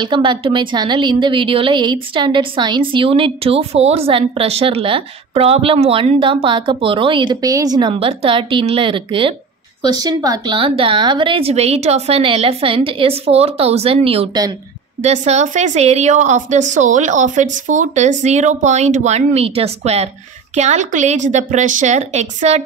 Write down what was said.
Welcome back to my channel. இந்த வீடியோவில் 8th standard science unit 2 force and ப்ரெஷரில் problem 1 தான் பார்க்க போகிறோம். இது page number 13 இருக்குது. Question பார்க்கலாம். The average weight of an elephant is 4000 newton. The surface area of the sole of its foot is 0.1 meter square. Calculate the pressure exerted.